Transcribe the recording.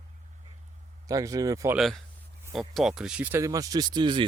Tak, żeby pole pokryć i wtedy masz czysty zysk.